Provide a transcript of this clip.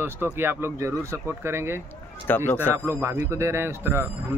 दोस्तों कि आप लोग जरूर सपोर्ट करेंगे। तो आप लोग भाभी को दे रहे हैं उस तरह हम।